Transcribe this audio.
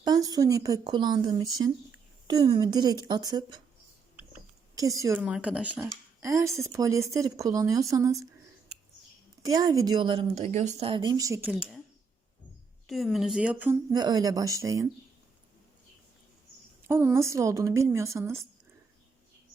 Ben suni ipek kullandığım için düğümümü direkt atıp kesiyorum arkadaşlar. Eğer siz polyester ip kullanıyorsanız diğer videolarımda gösterdiğim şekilde düğümünüzü yapın ve öyle başlayın. Onun nasıl olduğunu bilmiyorsanız.